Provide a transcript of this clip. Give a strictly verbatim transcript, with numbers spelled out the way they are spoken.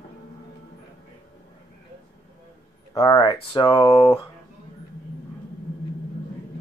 All right, so.